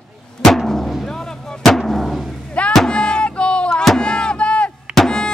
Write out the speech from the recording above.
Dáme góla, dáme!